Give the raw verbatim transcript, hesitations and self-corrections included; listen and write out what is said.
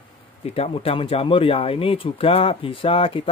Tidak mudah menjamur ya. Ini juga bisa kita